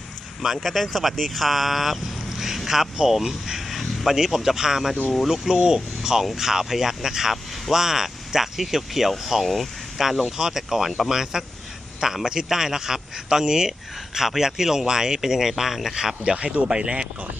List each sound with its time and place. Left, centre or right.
0.6 s speech: centre
3.8 s vehicle: centre
4.1 s a man's voice: centre
16.2 s speech: right